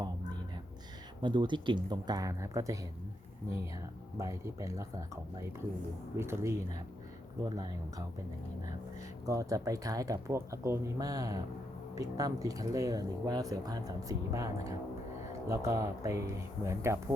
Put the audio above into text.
ฟอร์มนี้นะครับ มาดูที่กิ่งตรงกลางนะครับ ก็จะเห็นนี่ฮะใบที่เป็นลักษณะของใบพลูวิกตอรี่นะครับลวดลายของเขาเป็นอย่างนี้นะครับ ก็จะไปคล้ายกับพวก Aglaonema pictum tricolor หรือว่าเสือพานสามสีบ้างนะครับ แล้วก็ไปเหมือนกับพวก